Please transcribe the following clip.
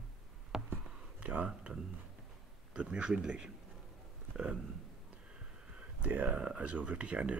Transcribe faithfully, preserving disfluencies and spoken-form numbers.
Ja, dann wird mir schwindelig. Ähm, der also wirklich eine